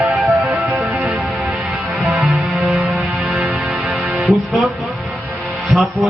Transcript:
પુસ્તક છાપવું.